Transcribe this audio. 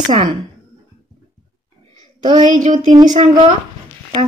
ତ ଏଇ ଯୋଉ ତିନି ସାଙ୍ଗ।